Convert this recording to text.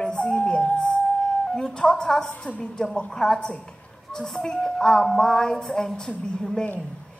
Resilience. You taught us to be democratic, to speak our minds and to be humane.